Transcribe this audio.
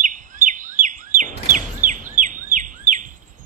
(no speech)